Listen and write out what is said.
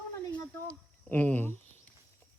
Ano na nga to?